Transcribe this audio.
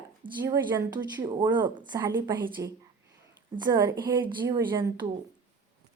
जीवजंतूची ओळख झाली पाहिजे. जर हे जीवजंतू.